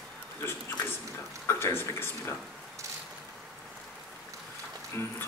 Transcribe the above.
해주셨으면 좋겠습니다. 극장에서 뵙겠습니다.